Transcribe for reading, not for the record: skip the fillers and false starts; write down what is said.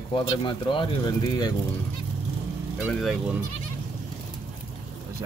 Cuadra y maestro Ari, vendí algunos. He vendido algunos. Entonces,